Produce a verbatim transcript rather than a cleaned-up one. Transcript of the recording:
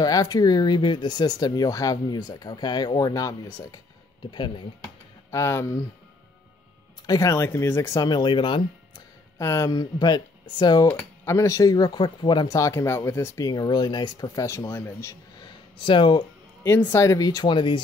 So after you reboot the system, you'll have music, okay? Or not music, depending. Um, I kinda like the music, so I'm gonna leave it on. Um, but so I'm gonna show you real quick what I'm talking about with this being a really nice professional image. So inside of each one of these,